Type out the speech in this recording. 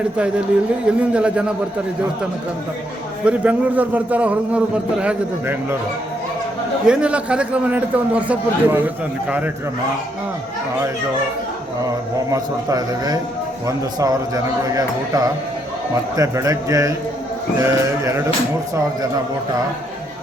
ನಡೀತಾ ಇದೆ ಇಲ್ಲಿ? ಎಲ್ಲಿಂದೆಲ್ಲ ಜನ ಬರ್ತಾರೆ ಈ ದೇವಸ್ಥಾನಕ್ಕೆ ಅಂತ? ಬರೀ ಬೆಂಗಳೂರದವ್ರು ಬರ್ತಾರ, ಹೊರಗಿನವ್ರು ಬರ್ತಾರೆ, ಹೇಗಿದೆ? ಬೆಂಗಳೂರು. ಏನೆಲ್ಲ ಕಾರ್ಯಕ್ರಮ ನಡೀತಾ ಒಂದು ವರ್ಷ ಪೂರ್ತಿ? ಇವಾಗ ಒಂದು ಕಾರ್ಯಕ್ರಮ. ಇದು ಹೋಮ ಸುಡ್ತಾ ಇದ್ದೀವಿ. 1000 ಜನಗಳಿಗೆ ಊಟ, ಮತ್ತು ಬೆಳಗ್ಗೆ 2-3 ಸಾವಿರ ಜನ ಊಟ.